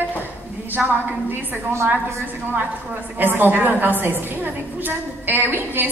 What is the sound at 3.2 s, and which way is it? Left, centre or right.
A woman's voice, right.